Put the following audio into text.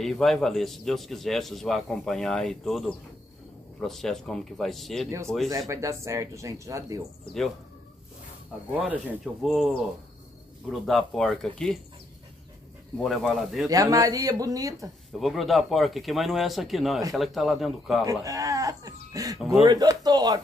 E vai valer, se Deus quiser, vocês vão acompanhar aí todo o processo, como que vai ser Se Deus depois. Quiser, vai dar certo, gente, já deu. Entendeu? Agora, gente, eu vou grudar a porca aqui. Vou levar lá dentro. É a Maria bonita. Eu vou grudar a porca aqui, mas não é essa aqui não, é aquela que tá lá dentro do carro lá. Então, gorda eu tô.